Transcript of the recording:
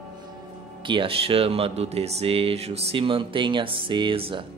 Que a chama do desejo se mantenha acesa.